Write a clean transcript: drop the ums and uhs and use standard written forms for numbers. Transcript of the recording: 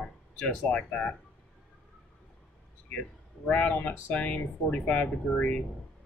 Just like that. So you get right on that same 45 degree.